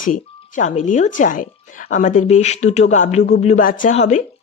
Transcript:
চামেলিও চায় আমাদের বেশ দুটো গাবলু গুবলু বাচ্চা হবে।